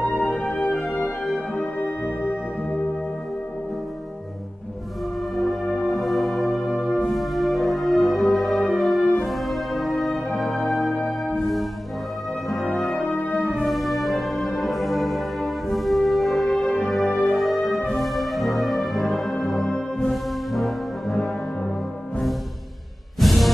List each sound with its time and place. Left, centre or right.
0.2 s music: centre
5.3 s music: centre
12.9 s music: centre
13.6 s music: centre
19.3 s brass instrument: centre
23.2 s music: centre